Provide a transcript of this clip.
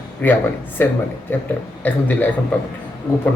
Ria money, send money, tap tap, এখন দিলে এখন পাবেন। গোপন।